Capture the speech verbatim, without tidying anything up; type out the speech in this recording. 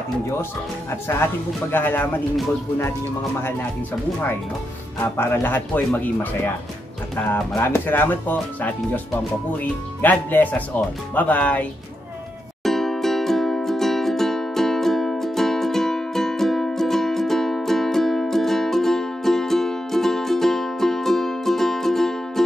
Ating Diyos. At sa ating pong paghahalaman, i-involve po natin yung mga mahal natin sa buhay, no? Uh, para lahat po ay maging masaya. At uh, maraming salamat po sa ating Diyos po ang papuri. God bless us all. Bye-bye!